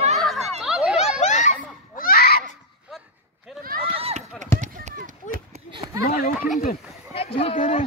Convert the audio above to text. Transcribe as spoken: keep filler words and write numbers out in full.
May o kimdi? Dur geri.